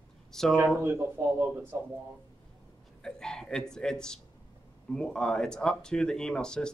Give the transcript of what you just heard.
So generally they'll follow, but some won't. It's up to the email system.